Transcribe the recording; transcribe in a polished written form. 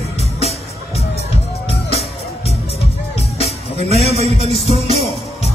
Okay, naoia bae yumi tanim strong moa.